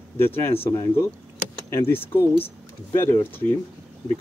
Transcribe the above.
the transom angle, and this causes better trim.